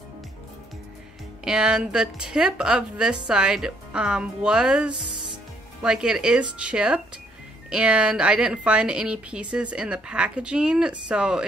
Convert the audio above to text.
And the tip of this side was, like, it is chipped, and I didn't find any pieces in the packaging, so